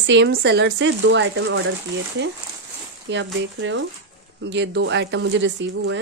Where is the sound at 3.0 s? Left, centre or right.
Right.